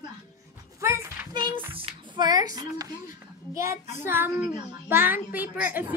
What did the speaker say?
First things first, get some bond paper if